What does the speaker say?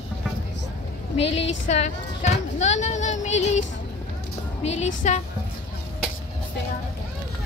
Melissa, come. No, no, no, Melissa. Melissa.